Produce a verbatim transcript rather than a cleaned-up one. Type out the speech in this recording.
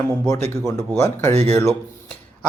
മുമ്പോട്ടേക്ക് കൊണ്ടുപോകാൻ കഴിയുകയുള്ളൂ.